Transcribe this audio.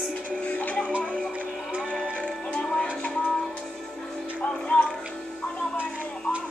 I'm gonna wear some armor. Am I wearing some armor? Oh no, I'm not wearing any armor.